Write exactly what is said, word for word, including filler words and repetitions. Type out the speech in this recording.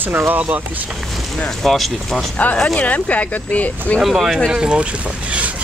A lábát is. Paslit, paslit. A- Annyira nem kell elkötni, mint Nem baj, hogy nekem úgyse fáj.